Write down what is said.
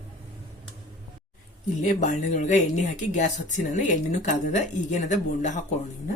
ಇಲ್ಲೇ ಬಾಣಲೆದೊಳಗೆ ಎಣ್ಣೆ ಹಾಕಿ ಗ್ಯಾಸ್ ಹಚ್ಚಿ ನಾನು ಎಣ್ಣೆನೂ ಕಾದದ. ಈಗೇನದ ಬೋಂಡ ಹಾಕೊಳ್ಳೋಣ.